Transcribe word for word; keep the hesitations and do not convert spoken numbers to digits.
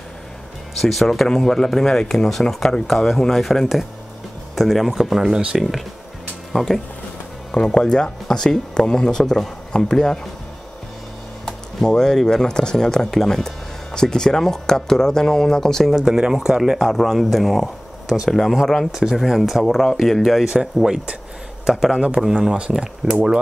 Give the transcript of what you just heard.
Si solo queremos ver la primera y que no se nos cargue cada vez una diferente, tendríamos que ponerlo en single. ¿Ok? Con lo cual ya así podemos nosotros ampliar, mover y ver nuestra señal tranquilamente. Si quisiéramos capturar de nuevo una con single, tendríamos que darle a run de nuevo. Entonces le damos a run, si se fijan está borrado y él ya dice wait. Está esperando por una nueva señal. Le vuelvo a